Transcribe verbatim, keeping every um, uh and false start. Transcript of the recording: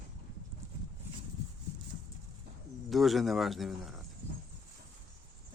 Дуже неважний виноград.